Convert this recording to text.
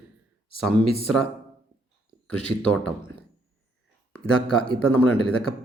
സമ്മിശ്ര കൃഷിത്തോട്ടം. ഇതൊക്കെ ഇപ്പം നമ്മൾ കണ്ടില്ലേ, ഇതൊക്കെ.